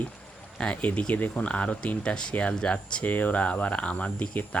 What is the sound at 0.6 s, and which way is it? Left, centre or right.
Speech, left.